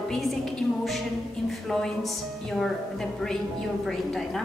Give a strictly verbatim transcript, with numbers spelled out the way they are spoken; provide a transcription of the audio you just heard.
Basic emotion influence your the brain your brain dynamics.